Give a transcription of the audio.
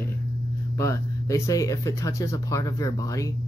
But they say if it touches a part of your body,